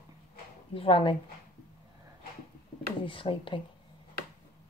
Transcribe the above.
He's running. Is he sleeping?